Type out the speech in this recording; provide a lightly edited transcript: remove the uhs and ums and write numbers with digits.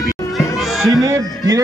Cine.